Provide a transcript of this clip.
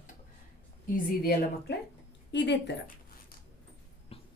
Easy ಇದೆಯಲ್ಲ ಮಕ್ಕಳೇ? ಇದೇ ಥರ.